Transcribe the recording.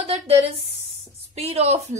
That there is speed of